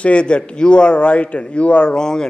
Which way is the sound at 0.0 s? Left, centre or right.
Left.